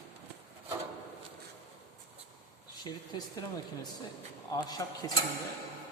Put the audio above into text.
Şerit testere makinesi ahşap kesimde.